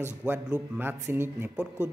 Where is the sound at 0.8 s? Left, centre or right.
Right.